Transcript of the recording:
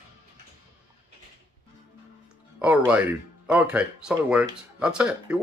Alrighty. Okay, so it worked. That's it. It